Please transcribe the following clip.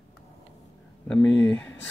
Let me